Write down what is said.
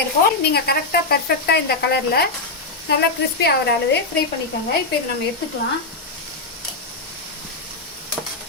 இருக்கும். நீங்கள் கரெக்டாக பர்ஃபெக்டாக இந்த கலரில் நல்லா கிறிஸ்பி ஆகிற அளவு ஃப்ரை பண்ணிக்கோங்க. இப்போ இதை நம்ம எடுத்துக்கலாம்.